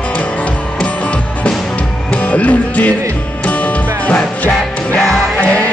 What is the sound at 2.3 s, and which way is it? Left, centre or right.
Music, left.